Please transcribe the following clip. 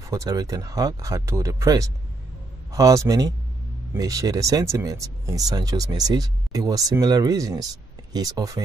What Erik ten Hag had told the press. Whilst many may share the sentiment in Sancho's message, it was similar reasons he is often.